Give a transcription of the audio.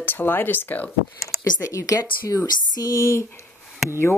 Teleidoscope is that you get to see your